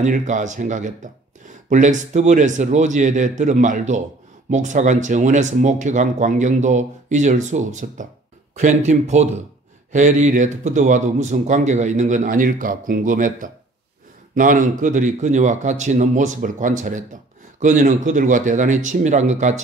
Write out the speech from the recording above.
아닐까 생각했다. 블랙스터블에서 로지에 대해 들은 말도 목사관 정원에서 목격한 광경도 잊을 수 없었다. 퀸틴 포드, 해리 레드포드와도 무슨 관계가 있는 건 아닐까 궁금했다. 나는 그들이 그녀와 같이 있는 모습을 관찰했다. 그녀는 그들과 대단히 친밀한 것 같지.